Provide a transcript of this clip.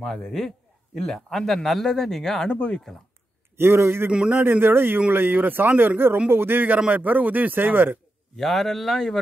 மாதிரி இல்லை, அந்த நல்லதை நீங்கள் அனுபவிக்கலாம். இவர் இதுக்கு முன்னாடி இருந்த விட இவரை சார்ந்தவருக்கு ரொம்ப உதவிகரமாக இருப்பார், உதவி செய்வார். யாரெல்லாம் இவர்.